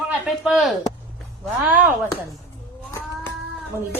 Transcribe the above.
ของไอ้เปเปอร์ ว้าวว่าสัน มันนี้